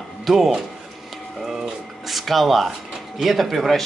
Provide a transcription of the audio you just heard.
Дом, скала. И это превращается.